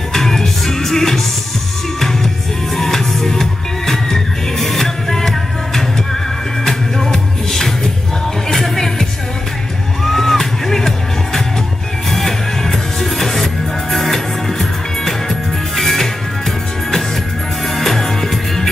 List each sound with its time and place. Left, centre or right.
0.1 s music: centre
2.7 s music: centre
6.6 s music: centre
10.0 s music: centre
12.1 s music: centre
17.7 s music: centre